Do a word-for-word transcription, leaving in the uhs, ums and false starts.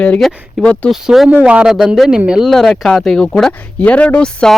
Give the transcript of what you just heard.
ಇವತ್ತು ಸೋಮವಾರದಂದೇ ನಿಮ್ಮೆಲ್ಲರ ಖಾತೆಗೂ ಕೂಡ ಎರಡು ಸಾವಿರ.